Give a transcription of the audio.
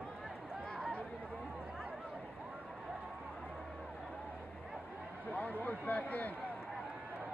Lawrence goes back in.